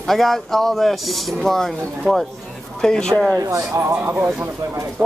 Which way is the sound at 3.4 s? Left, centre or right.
Right.